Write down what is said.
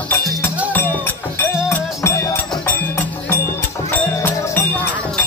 நாடகம்.